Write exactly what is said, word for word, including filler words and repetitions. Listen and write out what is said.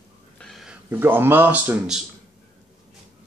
We've got a Marston's.